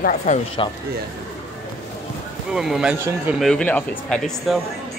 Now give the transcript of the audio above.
That phone shop? Yeah. When we mentioned removing it off its pedestal.